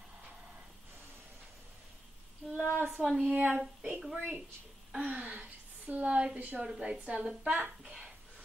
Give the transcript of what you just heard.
Last one here, big reach. Just slide the shoulder blades down the back.